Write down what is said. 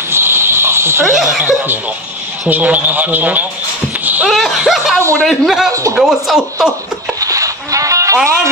Amo na yun na. Pagawas sa utot. Ah,